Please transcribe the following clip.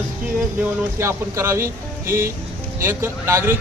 शासकीय लेवलवरती आपण करावी ही एक नागरिक.